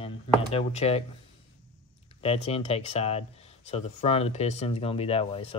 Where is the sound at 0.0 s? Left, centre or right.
Centre.